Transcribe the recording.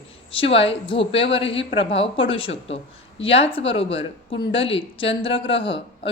शिवाय झोपेवरही प्रभाव पडू शकतो. याचबरोबर कुंडलीत चंद्रग्रह.